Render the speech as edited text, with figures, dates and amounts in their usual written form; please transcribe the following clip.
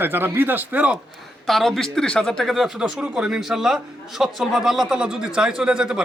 যারা বিদেশ ফেরত তারাও 20-30 হাজার টাকা দিয়ে ব্যবসাটা শুরু করেন, ইনশাল্লাহ সচ্ছলভাবে আল্লাহ তাআলা যদি চাই চলে যেতে পারে।